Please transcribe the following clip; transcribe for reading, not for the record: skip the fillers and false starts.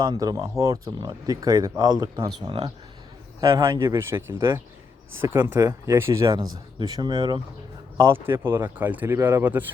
Havalandırma hortumunu dikkat edip aldıktan sonra herhangi bir şekilde sıkıntı yaşayacağınızı düşünmüyorum. Altyapı olarak kaliteli bir arabadır.